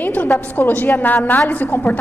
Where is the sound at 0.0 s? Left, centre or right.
Left.